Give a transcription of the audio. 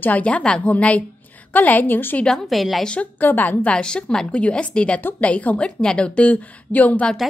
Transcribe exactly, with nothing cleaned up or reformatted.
Cho giá vàng hôm nay. Có lẽ những suy đoán về lãi suất cơ bản và sức mạnh của u ét đê đã thúc đẩy không ít nhà đầu tư dồn vào trái.